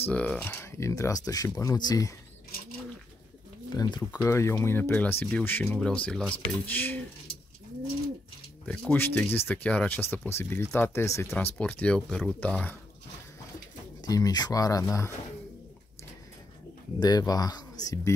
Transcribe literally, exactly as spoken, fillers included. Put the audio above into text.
Să intre astăzi și bănuții, pentru că eu mâine plec la Sibiu și nu vreau să-i las pe aici pe cuști. Există chiar această posibilitate să-i transport eu pe ruta Timișoara, da? Deva, Sibiu.